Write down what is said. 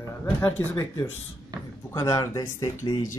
Beraber. Herkesi bekliyoruz. Bu kadar destekleyici.